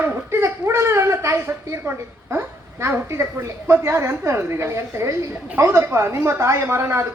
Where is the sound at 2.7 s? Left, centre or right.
Right.